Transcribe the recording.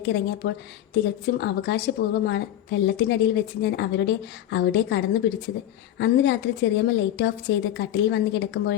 ഇറങ്ങിയപ്പോൾ തികച്ചും അവകാശപൂർവ്വമാണ് വെള്ളത്തിനടിയിൽ വെച്ച് ഞാൻ അവരുടെ അവിടെ കടന്നു പിടിച്ചത്. അന്ന് രാത്രി ചെറിയമ്മ ലൈറ്റ് ഓഫ് ചെയ്ത് കട്ടിലിൽ വന്ന് കിടക്കുമ്പോൾ.